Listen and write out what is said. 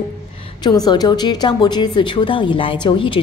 众所周知，张柏芝自出道以来就一直。